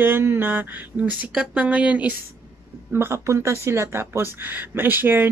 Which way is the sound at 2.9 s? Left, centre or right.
Right.